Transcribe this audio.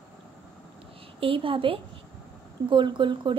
এইভাবে গোল গোল করে।